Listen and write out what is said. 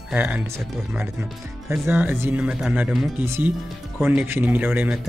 21 ሰጠሁት ማለት ነው። ከዛ እዚህ እንመጣና ደግሞ PC connection የሚለው ላይ መተን።